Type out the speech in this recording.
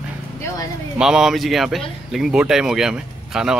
मामा मामी जी के यहाँ पे, लेकिन बहुत टाइम हो गया हमें खाना।